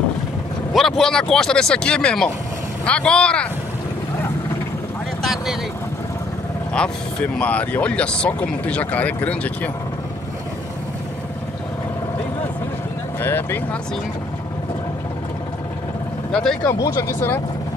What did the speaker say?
Bora pular na costa desse aqui, meu irmão. Agora! Olha, tá nele aí. Ave Maria, olha só como tem jacaré grande aqui, ó. Bem rasinho aqui, né? É, bem rasinho. Já tem cambute aqui, será?